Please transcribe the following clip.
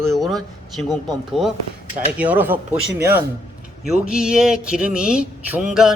요거는 진공펌프. 자, 이렇게 열어서 보시면 여기에 기름이 중간.